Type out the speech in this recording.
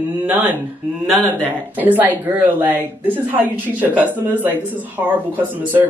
None of that. And it's like, girl, like, this is how you treat your customers. Like, this is horrible customer service.